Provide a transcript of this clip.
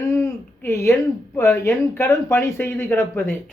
என் கடன் பணி செய்து கிடப்பதே.